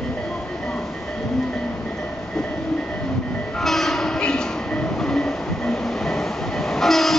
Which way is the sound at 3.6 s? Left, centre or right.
Centre.